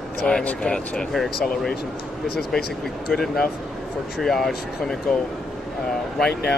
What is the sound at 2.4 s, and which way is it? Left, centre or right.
Speech, centre.